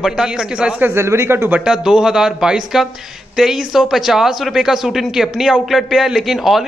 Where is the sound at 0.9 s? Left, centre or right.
Right.